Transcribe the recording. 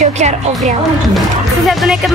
Eu chiar o vreau. Să se adune cât.